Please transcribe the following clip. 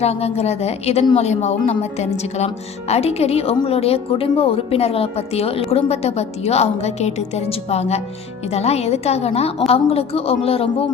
இதன் மூலியமாகவும் நம்ம தெரிஞ்சுக்கலாம். அடிக்கடி உங்களுடைய குடும்ப உறுப்பினர்களை பற்றியோ குடும்பத்தை பற்றியோ அவங்க கேட்டு தெரிஞ்சுப்பாங்க. இதெல்லாம் எதுக்காகனா அவங்களுக்கு உங்களை ரொம்பவும்